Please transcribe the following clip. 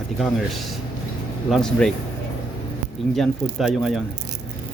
Tigangers, lunch break. Indian food tayo ngayon.